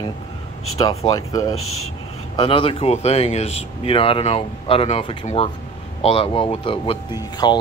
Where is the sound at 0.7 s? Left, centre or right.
Centre.